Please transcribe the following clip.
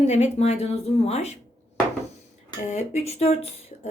Demet maydanozum var. 3-4